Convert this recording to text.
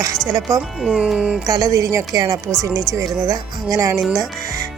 ചിലപ്പം തല തിരിഞ്ഞൊക്കെയാണ് അപ്പൂസ് എണീച്ച് വരുന്നത്. അങ്ങനെയാണ് ഇന്ന്.